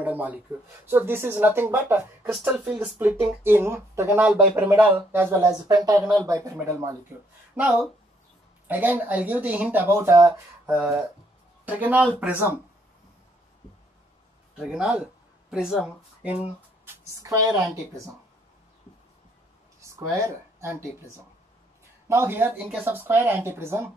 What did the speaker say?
Molecule. So this is nothing but a crystal field splitting in trigonal bipyramidal as well as pentagonal bipyramidal molecule. Now again I'll give the hint about trigonal prism. Trigonal prism in square antiprism. Square antiprism. Now here in case of square antiprism,